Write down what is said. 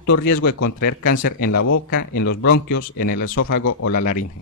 Riesgo de contraer cáncer en la boca, en los bronquios, en el esófago o la laringe.